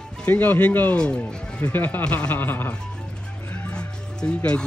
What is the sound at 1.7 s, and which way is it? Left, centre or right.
Speech, left.